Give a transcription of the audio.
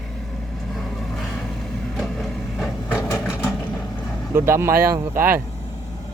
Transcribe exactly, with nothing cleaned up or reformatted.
รถดำมายังสกาย